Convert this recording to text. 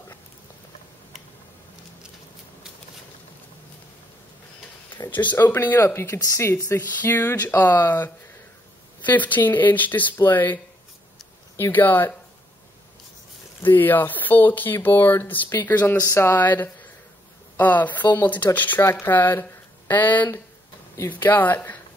Okay, just opening it up, you can see it's the huge 15-inch display. You got the full keyboard, the speakers on the side, full multi-touch trackpad, and you've got